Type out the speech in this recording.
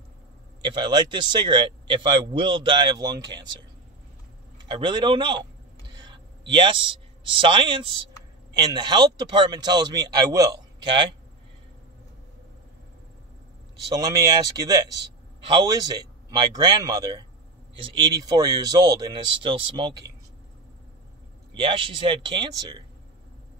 If I light this cigarette, if I will die of lung cancer. I really don't know. Yes, science and the health department tells me I will, okay? So let me ask you this. How is it my grandmother is 84 years old and is still smoking? Yeah, she's had cancer.